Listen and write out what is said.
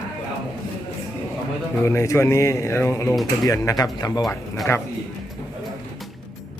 อยู่ในช่วงนี้ลงทะเบียนนะครับทำประวัตินะครับ